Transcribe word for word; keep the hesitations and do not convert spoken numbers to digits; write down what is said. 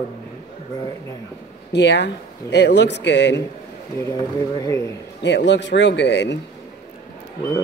Right now. Yeah, it looks good. That I've ever had. It looks real good. Well.